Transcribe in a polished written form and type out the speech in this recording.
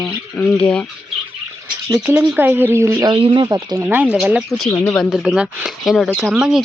இங்கே இந்த கிழங்கு காய்கறிகளையுமே பார்த்துட்டிங்கன்னா இந்த வெள்ளைப்பூச்சி வந்து வந்துடுதுங்க. என்னோடய சம்மங்கி.